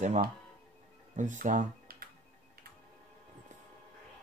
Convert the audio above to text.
Immer. Muss ich sagen.